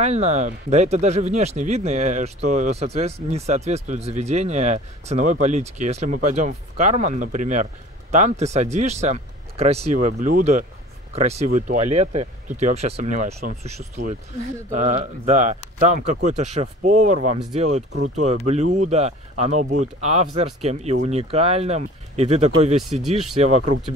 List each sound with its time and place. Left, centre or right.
0.0 s speech: right